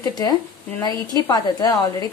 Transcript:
எடுத்துட்டு இந்த மாதிரி இட்லி பாத்திரத்தில் ஆல்ரெடி